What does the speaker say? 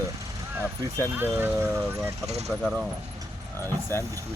Free sand పథకం ప్రకారం ఈ శాండ్ డిస్ట్రిబ్యూషన్.